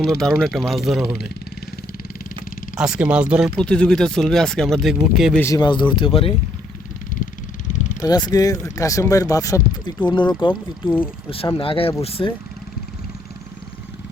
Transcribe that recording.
সুন্দর দারুণ একটা মাছ ধরা হবে। আজকে মাছ ধরার প্রতিযোগিতা চলবে। আজকে আমরা দেখব কে বেশি মাছ ধরতে পারে। তবে আজকে কাশেম ভাইয়ের ভাবসাব একটু অন্যরকম, একটু সামনে আগায় বসছে।